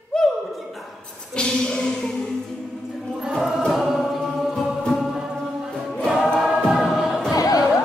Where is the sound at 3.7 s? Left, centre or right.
Centre.